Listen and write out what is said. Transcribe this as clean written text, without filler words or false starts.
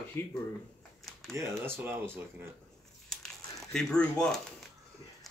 Hebrew. Yeah, that's what I was looking at. Hebrew what?